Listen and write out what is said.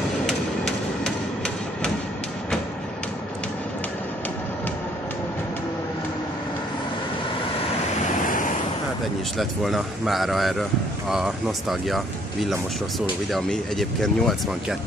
Hát ennyi is lett volna mára erről a nosztalgia villamosról szóló videó, ami egyébként 82.